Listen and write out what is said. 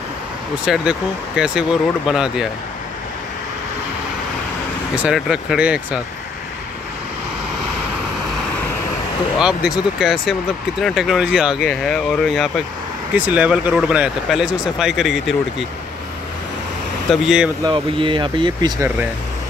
उस साइड देखो कैसे वो रोड बना दिया है, ये सारे ट्रक खड़े हैं एक साथ। तो आप देख सकते हो कैसे मतलब कितना टेक्नोलॉजी आगे है और यहाँ पर किस लेवल का रोड बनाया था। पहले से वो सफाई करी गई थी रोड की, तब ये मतलब अब ये यहाँ पे ये पिच कर रहे हैं।